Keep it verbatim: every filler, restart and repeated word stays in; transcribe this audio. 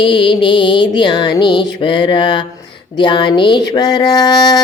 தியானீஸ்வரா Dnyaneshwara.